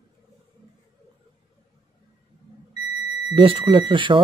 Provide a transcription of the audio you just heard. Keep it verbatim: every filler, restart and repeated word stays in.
Base to collector short.